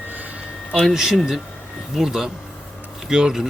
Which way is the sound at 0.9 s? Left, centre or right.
Centre.